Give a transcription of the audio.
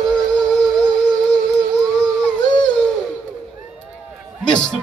Mr.